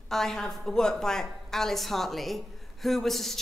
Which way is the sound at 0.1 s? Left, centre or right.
Centre.